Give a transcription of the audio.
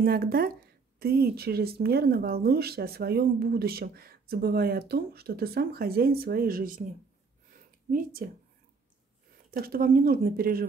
Иногда ты чрезмерно волнуешься о своем будущем, забывая о том, что ты сам хозяин своей жизни. Видите? Так что вам не нужно переживать.